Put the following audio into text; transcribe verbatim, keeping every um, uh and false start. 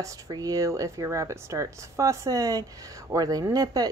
For you if your rabbit starts fussing or they nip at